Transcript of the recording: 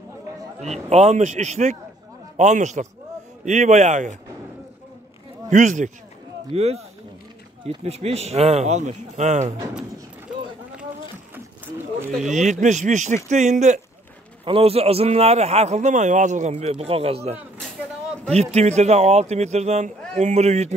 63lik, 60lik. İyi boyag'i. 100lik. 100, 75, 60. Ha. 75likda endi ana o'zi uzunlari har xilda mana yozilgan bu qog'ozda. 7 metrdan, 6 metrdan, 11.